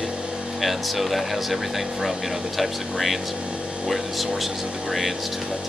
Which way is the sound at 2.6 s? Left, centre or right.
Centre.